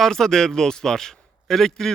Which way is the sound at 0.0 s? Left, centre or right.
Centre.